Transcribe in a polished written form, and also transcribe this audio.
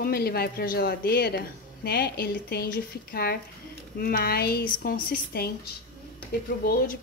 Como ele vai pra geladeira, né, ele tende a ficar mais consistente. E pro bolo de